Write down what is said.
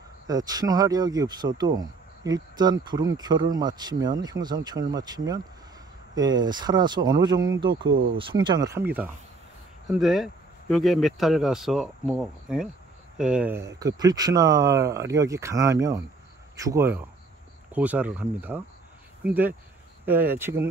친화력이 없어도 일단 부름켜를 맞추면, 형상청을 맞추면 살아서 어느 정도 그 성장을 합니다. 근데 요게 몇 달 가서 뭐 그 불친화력이 강하면 죽어요. 고사를 합니다. 근데 지금.